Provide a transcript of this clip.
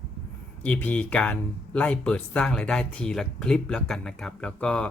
EP การไล่เปิดสร้างรายได้ทีละคลิปแล้วกันนะครับ แล้วก็